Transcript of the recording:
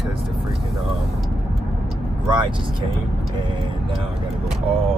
Because the freaking ride just came, and now I gotta go all